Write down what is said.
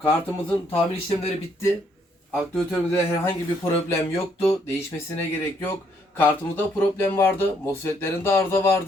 Kartımızın tamir işlemleri bitti. Aktüatörümüzde herhangi bir problem yoktu. Değişmesine gerek yok. Kartımızda problem vardı. MOSFET'lerinde arıza vardı.